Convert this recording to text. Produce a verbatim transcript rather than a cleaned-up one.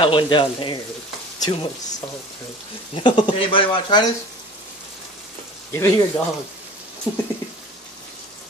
That one down there. Too much salt, bro. No. Anybody wanna try this? Give it your dog.